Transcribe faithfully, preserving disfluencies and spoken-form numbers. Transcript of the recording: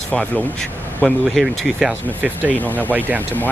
Five launch when we were here in two thousand fifteen on our way down to Miami.